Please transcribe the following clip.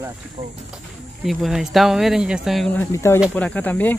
Y pues ahí estamos, miren, ya están algunos invitados ya por acá también.